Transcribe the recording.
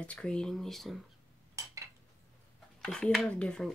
That's creating these things. If you have different